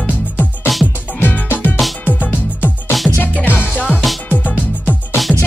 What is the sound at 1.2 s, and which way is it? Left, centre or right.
Music, left.